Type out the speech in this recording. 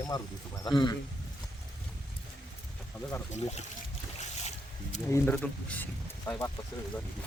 मारू दे तुम्हाला. इंद्रधनुष. साहेब, आता सगळं झाली.